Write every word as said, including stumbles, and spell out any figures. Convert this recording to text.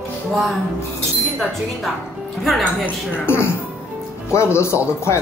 哇，죽인다 죽인다，两片两片吃。怪不得嫂子快。